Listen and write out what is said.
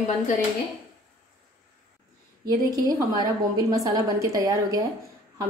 बंद करेंगे। ये देखिए हमारा बोम्बिल मसाला बनके तैयार हो गया है। हम।